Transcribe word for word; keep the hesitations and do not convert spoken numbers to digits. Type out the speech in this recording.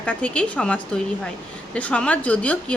থেকেই সমাজ তৈরি হয়। সমাজ যদিও কী।